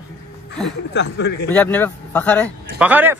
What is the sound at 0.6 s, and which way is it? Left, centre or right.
Speech, left.